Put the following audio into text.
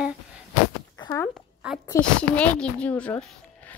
Kamp ateşine gidiyoruz.